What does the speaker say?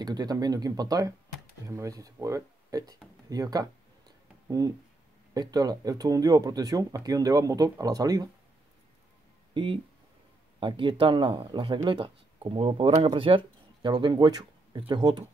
Que ustedes están viendo aquí en pantalla. Déjenme ver si se puede ver. Este, y acá. Esto es un diodo de protección, aquí donde va el motor a la salida. Y aquí están las regletas. Como lo podrán apreciar, ya lo tengo hecho. Este es otro.